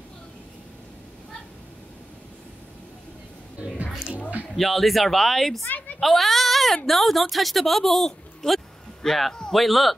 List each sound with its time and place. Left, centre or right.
3.5 s music: right
4.6 s speech: centre